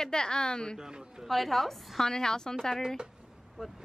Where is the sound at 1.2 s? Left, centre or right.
Centre.